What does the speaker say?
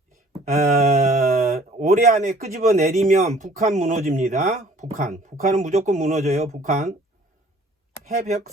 올해 안에 끄집어 내리면 북한 무너집니다. 북한은 무조건 무너져요. 북한. 해벽.